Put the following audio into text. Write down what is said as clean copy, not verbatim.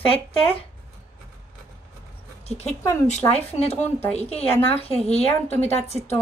Fette, die kriegt man mit dem Schleifen nicht runter. Ich gehe ja nachher her und mit Aceton.